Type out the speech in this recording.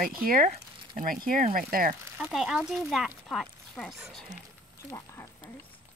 Right here, and right here, and right there. Okay, I'll do that part first. Do that part first.